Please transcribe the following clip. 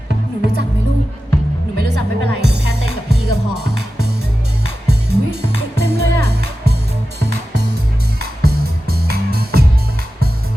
หนูรู้จักไหมลูก หนูไม่รู้จักไม่เป็นไร หนูแค่เต้นกับพี่ก็พอ อุ้ยเด็กเต็มเลยอะ